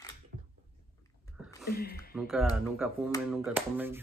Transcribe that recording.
Nunca, nunca fumen, nunca tomen.